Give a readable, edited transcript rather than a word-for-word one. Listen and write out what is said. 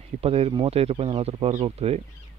25, 35 ರೂಪಾಯಿ, 40 ರೂಪಾಯಿವರೆಗೂ ಹೋಗ್ತದೆ.